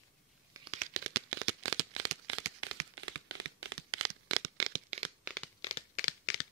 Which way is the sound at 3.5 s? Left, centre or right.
Right.